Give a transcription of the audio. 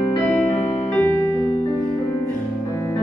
(no speech)